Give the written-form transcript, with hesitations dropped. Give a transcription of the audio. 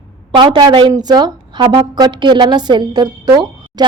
0.75 inch हा भाग cut केला नसेल तर तो.